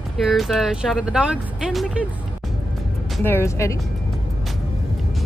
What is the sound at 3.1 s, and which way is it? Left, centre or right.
Speech, centre.